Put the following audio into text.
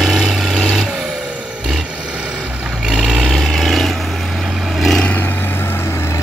(no speech)